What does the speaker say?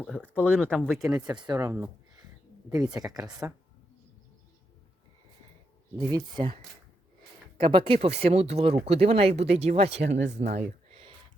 Половину там викинеться все одно. Дивіться, яка краса. Дивіться. Кабаки по всьому двору. Куди вона їх буде дівати, я не знаю.